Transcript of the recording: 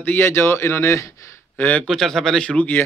है जो इन्होंने कुछ अर्सा पहले शुरू की है।